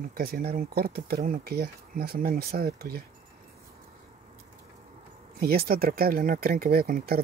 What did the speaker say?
Ocasionar un corto, pero uno que ya más o menos sabe, pues ya. Y este otro cable, no creen que voy a conectar.